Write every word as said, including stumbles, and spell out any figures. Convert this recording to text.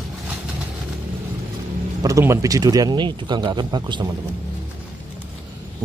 Pertumbuhan biji durian ini juga nggak akan bagus teman-teman.